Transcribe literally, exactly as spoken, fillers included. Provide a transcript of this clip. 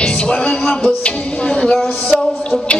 Swimming up a sea, our souls to be.